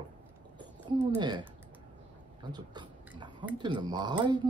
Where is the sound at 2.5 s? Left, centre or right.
Centre.